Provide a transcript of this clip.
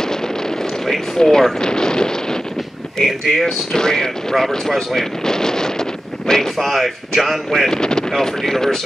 Lane 4, Andias Duran, Roberts Wesleyan. Lane 5, John Wendt, Alfred University.